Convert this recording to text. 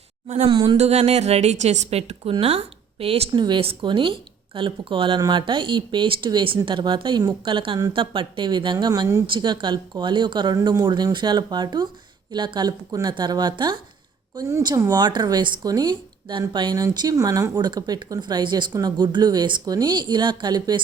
మనం ముందుగానే రెడీ చేసి పెట్టుకున్న పేస్ట్ని వేసుకొని కలుపుకోవాలన్నమాట. ఈ పేస్ట్ వేసిన తర్వాత ఈ ముక్కలకంతా పట్టే విధంగా మంచిగా కలుపుకోవాలి. ఒక 2-3 నిమిషాల పాటు ఇలా కలుపుకున్న తర్వాత కొంచెం వాటర్ వేసుకొని దానిపైనుంచి మనం ఉడకపెట్టుకుని ఫ్రై చేసుకున్న గుడ్లు వేసుకొని ఇలా కలిపేసి.